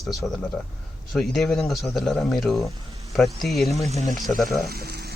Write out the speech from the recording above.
సోదరులరా. So ఇదే విధంగా సోదరులరా, మీరు ప్రతి ఎలిమెంట్ ఏంటంటే సోదరురా.